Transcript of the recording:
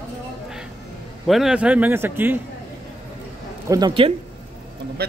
Bueno, ya saben, vénganse aquí. ¿Con don quién? Con don Beto.